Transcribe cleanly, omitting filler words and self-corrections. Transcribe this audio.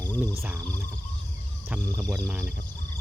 213 นะครับ ทำขบวนมานะครับ